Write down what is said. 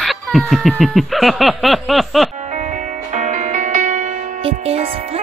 It is fun.